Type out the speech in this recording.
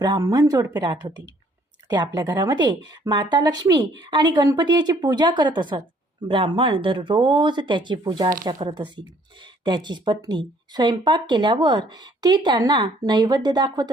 ब्राह्मण जोडपे राहत होते. ते आपल्या घरामध्ये माता लक्ष्मी आणि गणपती याची पूजा करत असत. ब्राह्मण दररोज त्याची पूजा अर्चा करत असे. त्याची पत्नी स्वयंपाक केल्यावर ती त्यांना नैवेद्य दाखवत.